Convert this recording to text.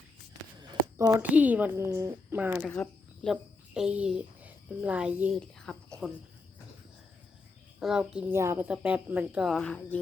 ตอนที่มันมานะครับ แล้วไอ้น้ำลายยืดเลยครับคน เรากินยาไปสักแป๊บมันก็หายยืด